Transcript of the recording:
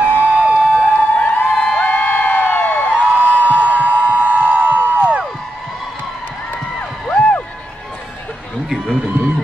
Don't get.